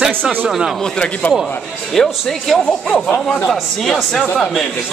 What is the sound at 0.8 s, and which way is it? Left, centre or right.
Speech, centre.